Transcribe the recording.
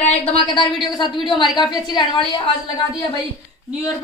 एक धमाकेदार वीडियो के साथ। वीडियो हमारी काफी अच्छी रहने वाली है। आज लगा दी है भाई न्यू ईयर।